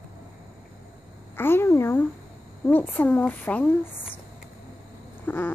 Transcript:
I don't know. Meet some more friends?